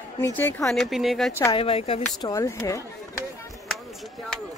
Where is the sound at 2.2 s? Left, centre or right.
Centre.